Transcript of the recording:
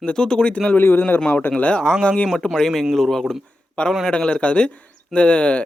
இந்த தூத்துக்குடி, திருநெல்வேலி, விருதுநகர் மாவட்டங்களில் ஆங்காங்கே மட்டும் மழை மேகங்கள் உருவாகக்கூடும். பரவலான இடங்கள் இருக்காது. இந்த